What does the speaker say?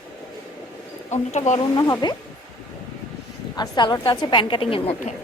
ওড়নাটা বড় ওড়না হবে, আর সালোয়ারটা আছে প্যান কাটিং এর মধ্যে।